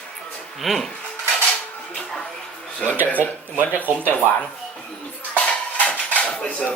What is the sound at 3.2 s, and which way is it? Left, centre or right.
Speech, right.